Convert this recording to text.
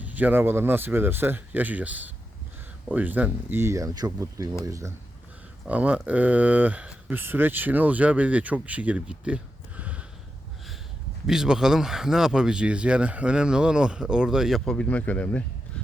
Cenab-ı Allah nasip ederse yaşayacağız. O yüzden iyi yani, çok mutluyum o yüzden. Ama bu süreç ne olacağı belli değil. Çok kişi gelip gitti. Biz bakalım ne yapabileceğiz. Yani önemli olan o. Orada yapabilmek önemli.